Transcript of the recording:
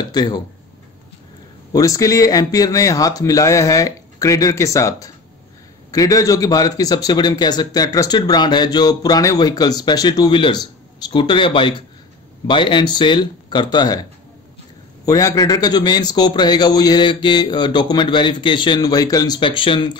सकते हो। और इसके लिए एम्पियर ने हाथ मिलाया है क्रेडर के साथ। क्रेडर जो कि भारत की सबसे बड़ी हम कह सकते हैं ट्रस्टेड ब्रांड है, जो पुराने vehicle specially two wheelers, scooter या bike bye and cell करता है। और यहाँ क्रेडर का जो मेन स्कोप रहेगा वो ये है कि document verification, vehicle inspection.